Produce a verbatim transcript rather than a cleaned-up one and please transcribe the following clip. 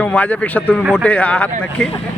माझ्यापेक्षा तुम्ही मोठे आहात नक्की.